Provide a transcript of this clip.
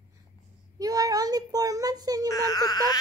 You are only 4 months and you want to talk.